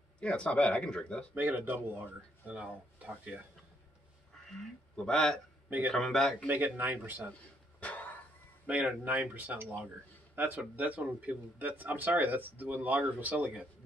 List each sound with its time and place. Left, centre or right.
0.2 s speech: centre
1.3 s speech: right
4.9 s speech: centre
6.4 s speech: right
7.8 s a sound: left
8.6 s speech: right